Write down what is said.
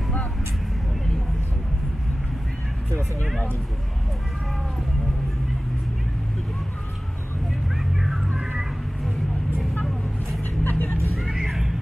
这个声音。